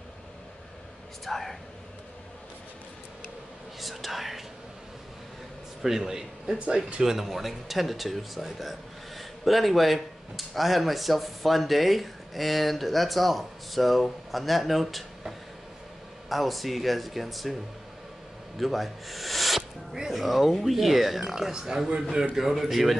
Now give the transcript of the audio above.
He's tired. He's so tired. It's pretty late. It's like 2 in the morning, 10 to 2, something like that. But anyway, I had myself a fun day, and that's all. So, on that note, I will see you guys again soon. Goodbye. Really? Oh, yeah. I would go to Are you a